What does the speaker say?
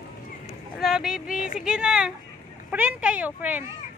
Hello, baby. Sige na. Friend kayo, friend.